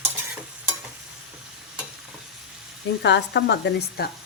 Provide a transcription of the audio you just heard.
ఇంకాస్త మగ్గనిస్తా.